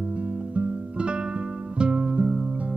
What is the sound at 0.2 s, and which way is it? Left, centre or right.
Music, right.